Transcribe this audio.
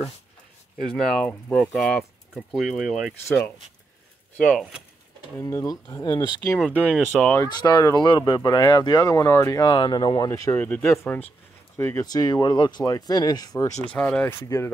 Is now broke off completely like so. So in the scheme of doing this all, it started a little bit, but I have the other one already on, and I want to show you the difference so you can see what it looks like finished versus how to actually get it.